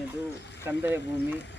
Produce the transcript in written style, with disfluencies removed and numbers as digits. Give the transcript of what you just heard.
ಇದು ಕಂದಾಯ ಭೂಮಿ.